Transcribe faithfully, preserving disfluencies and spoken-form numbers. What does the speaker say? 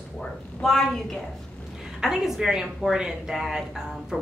Support. Why do you give? I think it's very important that um, for